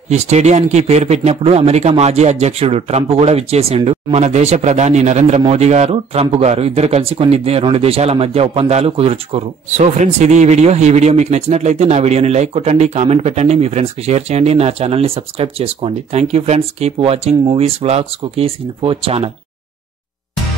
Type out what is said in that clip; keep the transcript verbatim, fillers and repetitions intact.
ఈ స్టేడియానికి పేరు పెట్టినప్పుడు అమెరికా మాజీ అధ్యక్షుడు ట్రంప్ కూడా విచ్చేసిండు. మన దేశ ప్రధాని నరేంద్ర మోదీ గారు, ట్రంప్ గారు ఇద్దరు కలిసి కొన్ని రెండు దేశాల మధ్య ఒప్పందాలు కుదుర్చుకుర్రు. సో ఫ్రెండ్స్, ఇది ఈ వీడియో. ఈ వీడియో మీకు నచ్చినట్లయితే నా వీడియోని లైక్ కొట్టండి, కామెంట్ పెట్టండి, మీ ఫ్రెండ్స్ కి షేర్ చేయండి, నా ఛానల్ ని సబ్స్క్రైబ్ చేసుకోండి. Thank you friends, keep watching movies, vlogs, cookies info channel.